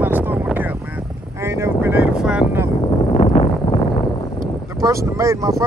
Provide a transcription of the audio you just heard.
Somebody stole my cap, man. I ain't never been able to find another. The person that made my first.